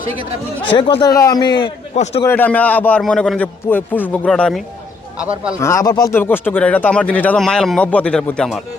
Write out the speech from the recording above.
সেক্ষেত্রে আপনি কি সে কথাটা আমি কষ্ট করে এটা আমি আবার মনে করেন যে পুষবো ঘোড়াটা আমি। আবার পালবেন? হ্যাঁ, আবার পালতে হবে কষ্ট করে। এটা তো আমার জিনিস, এটা তো মায়ের মহব্বত এটার প্রতি আমার।